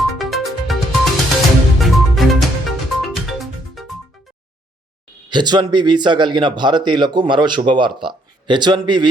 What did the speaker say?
H-1B visa కలిగిన భారతీయులకు మరో శుభవార్త. H-1B.